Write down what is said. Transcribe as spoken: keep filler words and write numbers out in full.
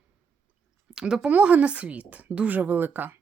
Допомога на світ дуже велика.